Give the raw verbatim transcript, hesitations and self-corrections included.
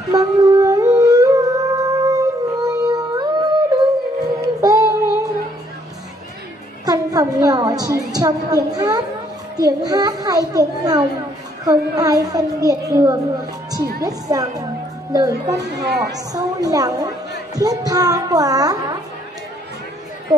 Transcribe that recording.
Mà người ơi, người ơi đừng về. Căn phòng nhỏ chìm trong tiếng hát, tiếng hát hay tiếng lòng, không ai phân biệt được, chỉ biết rằng lời quan họ sâu lắng, thiết tha quá.